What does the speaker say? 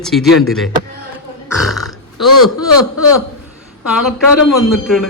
ചിരി കണ്ടില്ലേ? ഓ ഓ, ഓ. ആണക്കാരൻ വന്നിട്ടാണ്.